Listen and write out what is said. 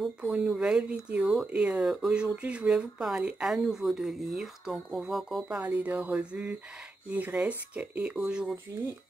Pour une nouvelle vidéo et aujourd'hui je voulais vous parler à nouveau de livres. Donc on va encore parler de revues livresques et aujourd'hui